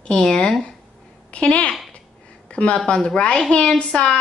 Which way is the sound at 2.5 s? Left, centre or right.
Left.